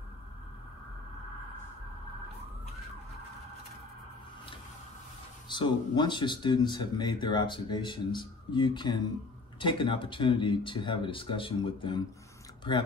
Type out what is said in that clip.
So once your students have made their observations, you can take an opportunity to have a discussion with them, perhaps.